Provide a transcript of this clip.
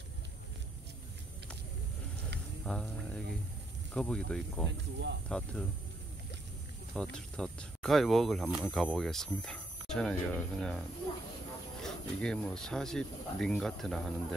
아, 여기 거북이도 있고 turtle, turtle, turtle. Skywalk를 한번 가보겠습니다. 저는 이거 그냥 이게 뭐 40링가트나 하는데.